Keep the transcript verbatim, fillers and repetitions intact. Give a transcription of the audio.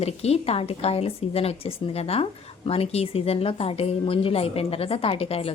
అందరికీ తాటికాయల సీజన్ వచ్చేసింది కదా. మనకి ఈ సీజన్లో తాటి ముంజులు అయిపోయిన తర్వాత తాటికాయలు.